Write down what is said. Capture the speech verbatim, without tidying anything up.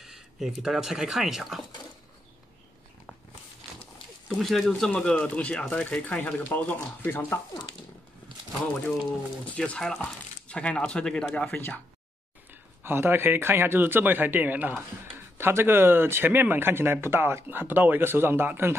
也给大家拆开看一下啊。东西呢就是这么个东西啊，大家可以看一下这个包装啊，非常大。然后我就直接拆了啊，拆开拿出来再给大家分享。好，大家可以看一下，就是这么一台电源啊，它这个前面板看起来不大，还不到我一个手掌大，但是它。